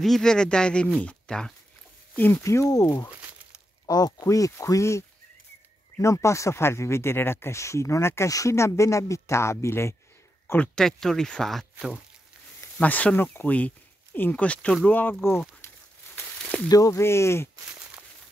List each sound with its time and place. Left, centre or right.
0.0 s speech: centre
2.1 s speech: left
2.4 s speech: left
6.6 s speech: left
7.5 s speech: left
10.4 s speech: left
10.7 s speech: centre
12.7 s speech: left
14.3 s speech: left
14.9 s speech: left
16.9 s speech: left